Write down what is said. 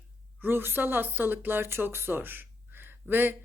Ruhsal hastalıklar çok zor ve